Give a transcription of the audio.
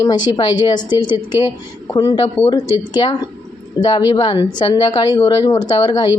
म्हशी पाहिजे असतील तितके खुंट पूर, तितक्या दावी बांध. संध्याकाळी गोरज मुहूर्तावर गायी.